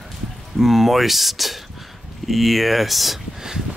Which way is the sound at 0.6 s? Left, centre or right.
Centre.